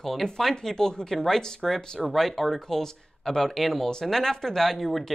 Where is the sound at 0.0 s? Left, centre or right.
Centre.